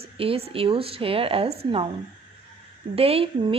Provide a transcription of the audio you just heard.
is used here as noun. They